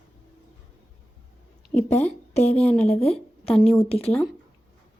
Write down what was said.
இப்போ தேவையான அளவு தண்ணி ஊற்றிக்கலாம்.